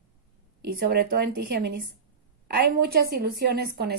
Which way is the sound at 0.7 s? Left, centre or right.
Right.